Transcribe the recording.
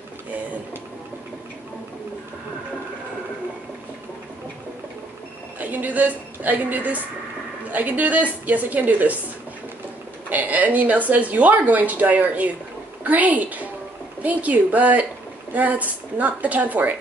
And I can do this, I can do this, I can do this, yes, I can do this. And email says, you are going to die, aren't you? Great! Thank you, but that's not the time for it.